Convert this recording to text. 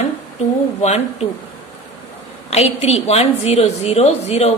2 1 2. I3 1 0 0 0.